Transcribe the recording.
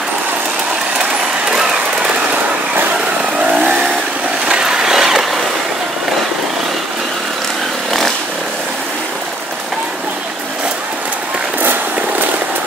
(no speech)